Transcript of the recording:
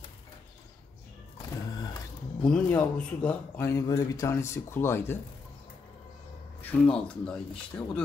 Bunun yavrusu da aynı böyle bir tanesi kulaydı. Şunun altındaydı işte. O da